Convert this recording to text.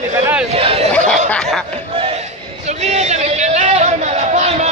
Mi canal. Suscríbete a mi canal.